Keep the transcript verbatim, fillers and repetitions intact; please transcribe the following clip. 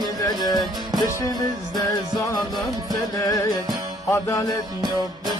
Bilerek peşimizde zalim felek, adalet yok.